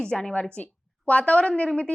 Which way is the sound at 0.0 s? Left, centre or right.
Centre.